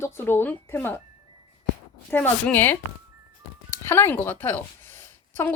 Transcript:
만족스러운 테마 중에 하나인 것 같아요.